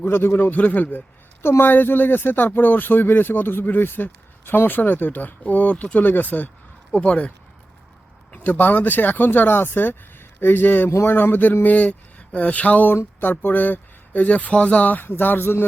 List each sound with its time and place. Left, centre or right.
0.0 s speech: left
0.3 s speech: left
1.4 s speech: left
11.6 s speech: left
13.0 s speech: left
15.0 s speech: left